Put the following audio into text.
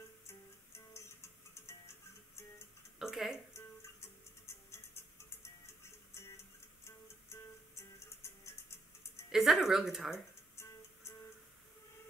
Okay. Is that a real guitar?